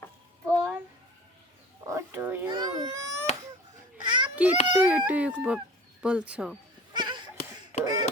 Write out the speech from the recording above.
Ball O to you. কি to you to you বলছো? To.